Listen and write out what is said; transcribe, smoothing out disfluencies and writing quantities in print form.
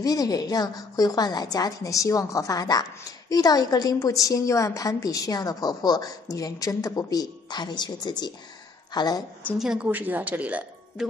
味的忍让会换来家庭的希望和发达。遇到一个拎不清又爱攀比炫耀的婆婆，女人真的不必太委屈自己。好了，今天的故事就到这里了。如